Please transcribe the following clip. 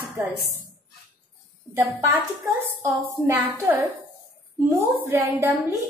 Particles. The particles of matter move randomly.